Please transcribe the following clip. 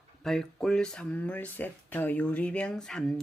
벌꿀 선물 세트 유리병 3.